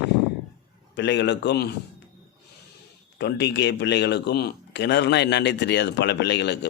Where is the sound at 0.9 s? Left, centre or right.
Left.